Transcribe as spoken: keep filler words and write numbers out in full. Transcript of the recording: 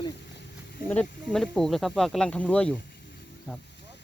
ไม่ได้ไม่ได้ปลูกเลยครับว่ากำลังทำรั้วอยู่ ครับ